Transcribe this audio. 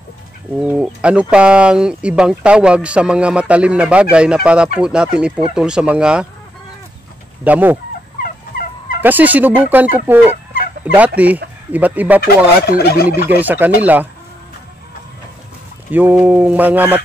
O ano pang ibang tawag sa mga matalim na bagay na para po natin iputol sa mga damo. Kasi sinubukan ko po dati, iba't iba po ang aking ibinibigay sa kanila. Yung mga